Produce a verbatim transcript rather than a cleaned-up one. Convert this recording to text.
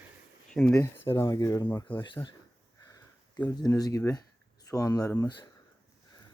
Şimdi serama giriyorum arkadaşlar. Gördüğünüz gibi soğanlarımız.